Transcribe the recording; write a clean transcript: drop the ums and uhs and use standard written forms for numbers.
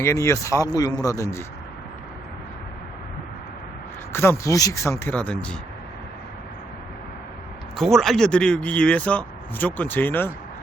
당연히 이 사고 유무라든지 그 다음 부식 상태라든지 그걸 알려드리기 위해서 무조건 저희는